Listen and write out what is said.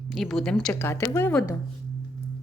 І будемо чекати виводу.